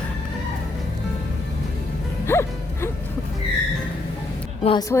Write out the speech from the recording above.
와,